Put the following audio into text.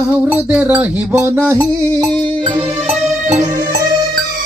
ହୃଦେ ରହିବ ନାହିଁ।